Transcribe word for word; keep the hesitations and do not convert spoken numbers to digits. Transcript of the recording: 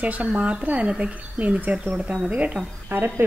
ശേഷം മാത്രം അതിനകത്തേക്ക് മീൻ ചേർത്ത് കൊടുത്താൽ മതി കേട്ടോ. അരപ്പ്.